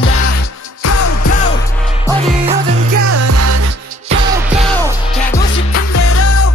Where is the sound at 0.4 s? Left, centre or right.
Left.